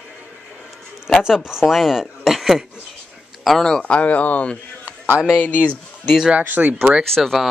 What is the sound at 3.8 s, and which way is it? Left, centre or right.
Speech, left.